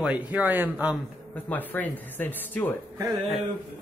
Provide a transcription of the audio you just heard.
Anyway, here I am with my friend. His name's Stuart. Hello.